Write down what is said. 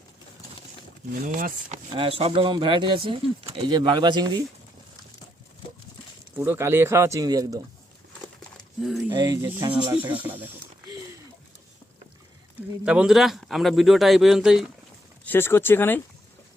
Menu মাছ। হ্যাঁ, সব রকম ভ্যারাইটি আছে। এই যে বাগদা চিংড়ি, পুরো কালিয়ে খাওয়া চিংড়ি একদম। এই যে ঠ্যাঙালা একটা কাঁকড়া দেখো। তা বন্ধুরা, আমরা ভিডিওটা এই পর্যন্তই শেষ করছি এখানেই।